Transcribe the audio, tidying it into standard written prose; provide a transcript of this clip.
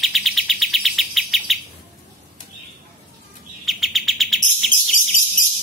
(no speech)